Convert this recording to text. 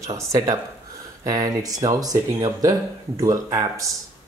Setup, and it's now setting up the dual apps.